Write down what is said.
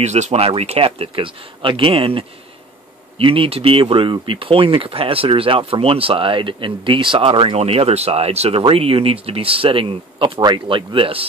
Use this when I recapped it, because again, you need to be able to be pulling the capacitors out from one side and desoldering on the other side, so the radio needs to be setting upright like this.